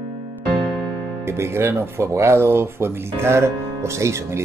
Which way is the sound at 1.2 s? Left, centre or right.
Right.